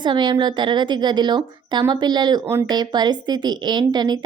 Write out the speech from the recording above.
సమయంలో తరగతి గదిలో తమ పిల్లలు ఉంటే పరిస్థితి ఏంటని.